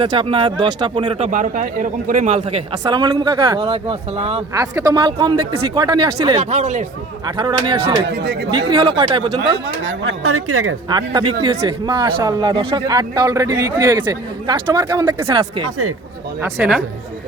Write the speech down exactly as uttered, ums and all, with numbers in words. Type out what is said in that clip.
আছে আপনার দশটা, পনেরোটা, বারোটা এরকম করে মাল থাকে। আসসালামু আলাইকুম কাকা। ওয়ালাইকুম আসসালাম। আজকে তো মাল কম দেখতেছি, কয়টা নিয়ে আসছিলেন? আঠারোটা এসেছি। আঠারোটা নিয়ে আসছিলেন। বিক্রি হলো কয়টায় পর্যন্ত? আটটা বিক্রি গেছে। আটটা বিক্রি হয়েছে, মাশাআল্লাহ। দর্শক, আটটা অলরেডি বিক্রি হয়ে গেছে। কাস্টমার কেমন দেখতেছেন আজকে? আছে। আছে না?